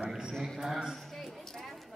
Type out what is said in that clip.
Skate fast.